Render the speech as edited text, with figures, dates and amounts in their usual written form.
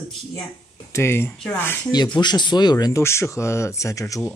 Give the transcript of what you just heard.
体验，对，是吧？也不是所有人都适合在这住。